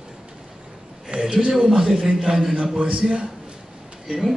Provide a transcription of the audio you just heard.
Yo llevo más de 30 años en la poesía y nunca